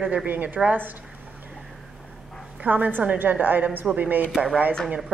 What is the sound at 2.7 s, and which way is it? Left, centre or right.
A woman's voice, right.